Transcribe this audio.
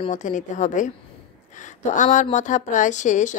মথে নিতে হবে। তো আমার মথা প্রায় শেষ।